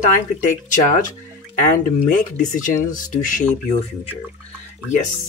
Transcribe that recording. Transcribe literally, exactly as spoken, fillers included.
Time to take charge and make decisions to shape your future. Yes.